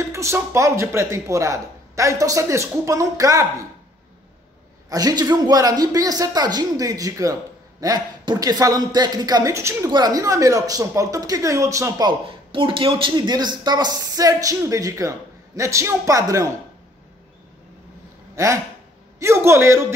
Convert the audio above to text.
Que o São Paulo de pré-temporada, tá? Então essa desculpa não cabe. A gente viu um Guarani bem acertadinho dentro de campo, né? Porque falando tecnicamente, o time do Guarani não é melhor que o São Paulo. Então por que ganhou do São Paulo? Porque o time deles estava certinho dentro de campo, né? Tinha um padrão, né? E o goleiro